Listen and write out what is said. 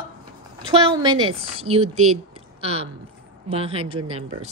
12 minutes you did 100 numbers.